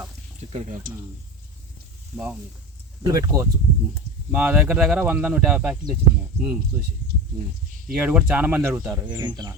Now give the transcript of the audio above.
ఇక్కడ కాదు. బాగుంది. పెట్టుకోవచ్చు. మా దగ్గర దగ్గర 100-150 ప్యాకెట్లు తెచ్చినాం మేము చూసి. ఈ ఏడు కూడా చాలా మంది అడుగుతారు ఏ విత్తనాలు.